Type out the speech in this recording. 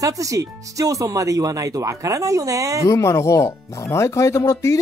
草津市、市町村まで言わないとわからないよね。群馬の方、名前変えてもらっていい。